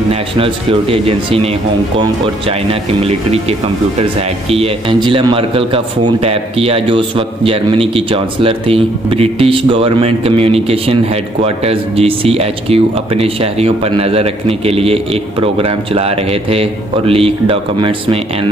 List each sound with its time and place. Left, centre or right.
0.1 s speech: right